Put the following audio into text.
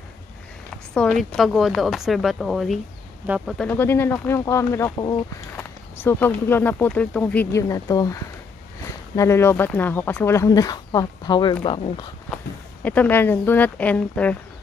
Storied Pagoda Observatory. Dapat talaga dinala ko yung camera ko. So, pag biglang naputol tong video na to, nalolobat na ako kasi wala akong dalang power bank. Ito meron dun, do not enter.